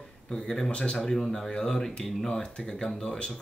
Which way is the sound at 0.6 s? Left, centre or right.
Left.